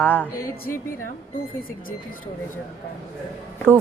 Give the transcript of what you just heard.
8 GB RAM, 256 GB storage இருக்கும். Two.